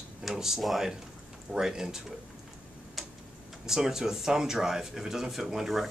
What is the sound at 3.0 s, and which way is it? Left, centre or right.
Tick-tock, centre.